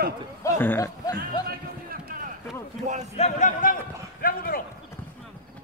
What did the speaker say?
Ляво, ляво, ляво! Ляво, беро!